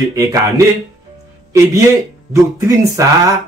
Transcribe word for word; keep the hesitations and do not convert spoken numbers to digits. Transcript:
Incarné, ebyen, doktrin sa.